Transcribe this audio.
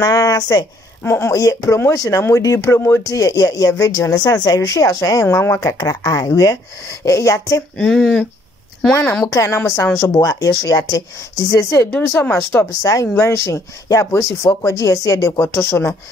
Anaasɛ mo yɛ promotion a mode promote yɛ vigil no sane sɛ hwehwɛ aso ɛyɛ nwanwa kakra a wiɛ yɛate. Mo ana mo kan na mo san so boa yɛ so yɛate. Nti sɛ dum sɛ ma stop saa injunction yɛ apolisifoɔ kɔgye yɛ sɛ yɛde kɔto so no.